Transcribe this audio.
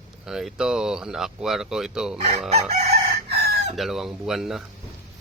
Ito, na-acquire ko ito mga 2 buwan na.